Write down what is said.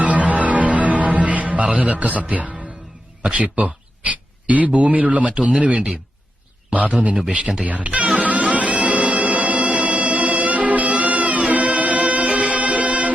പറഞ്ഞതൊക്കെ സത്യ. പക്ഷെ ഇപ്പോ ഈ ഭൂമിയിലുള്ള മറ്റൊന്നിനു വേണ്ടിയും മാധവൻ നിന്നെ ഉപേക്ഷിക്കാൻ തയ്യാറല്ല.